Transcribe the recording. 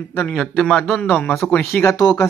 トによって、どんどん、そこに火が投下。